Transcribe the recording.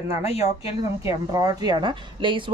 എന്നാണ്. യോക്കയിൽ നമുക്ക് എംബ്രോയിഡറി ആണ്, ലേസ്.